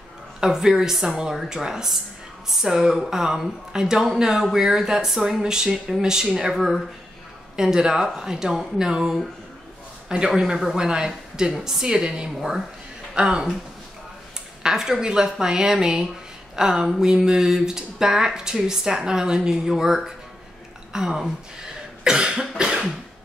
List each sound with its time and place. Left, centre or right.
0.4 s speech: centre
14.6 s speech: centre